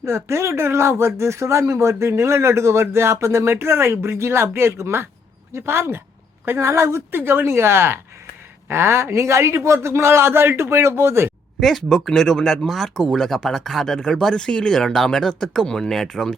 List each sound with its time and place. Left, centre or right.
0.0 s speech: right
11.6 s speech: centre